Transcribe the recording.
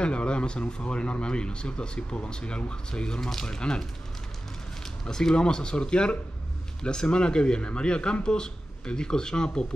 La verdad me hacen un favor enorme a mí, ¿no es cierto? Así puedo conseguir algún seguidor más para el canal. Así que lo vamos a sortear la semana que viene. María Campos, el disco se llama.